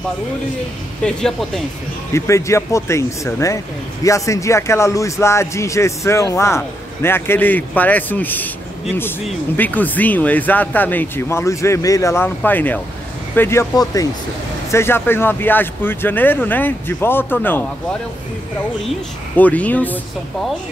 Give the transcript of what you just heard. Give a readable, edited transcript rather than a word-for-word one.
Barulho e perdia a potência. E perdia a potência, né? E acendia aquela luz lá de injeção lá, né? Aquele parece um bicozinho. Um bicozinho, exatamente. Uma luz vermelha lá no painel. Perdia a potência. Você já fez uma viagem pro Rio de Janeiro, né? De volta ou não? Não, agora eu fui para Ourinhos. Ourinhos. Interior de São Paulo.